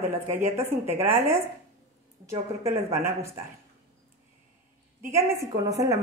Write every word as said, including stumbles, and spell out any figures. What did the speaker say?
De las galletas integrales, yo creo que les van a gustar. Díganme si conocen la